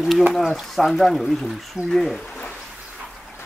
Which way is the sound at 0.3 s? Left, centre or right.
Centre.